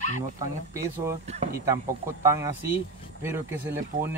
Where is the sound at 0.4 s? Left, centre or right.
Centre.